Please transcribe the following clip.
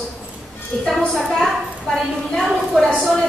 Estamos acá para iluminar los corazones.